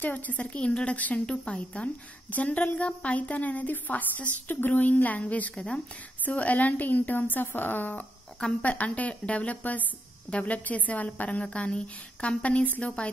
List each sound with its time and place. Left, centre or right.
0.0 s a woman's voice: left